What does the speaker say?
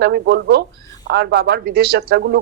আমি বলবো। আর বাবার বিদেশ যাত্রাগুলো।